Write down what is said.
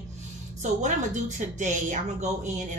So what I'm gonna do today, I'm gonna go in and